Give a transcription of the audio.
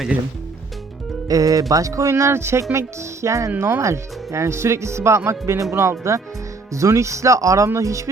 Ederim. Başka oyunlar çekmek yani normal. Yani sürekli spam atmak beni bunalttı. Zonix'le aramda hiçbir